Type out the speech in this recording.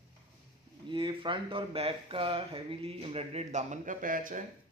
ये फ्रंट और बैक का हैवीली एम्ब्रॉयडर्ड दामन का पैच है।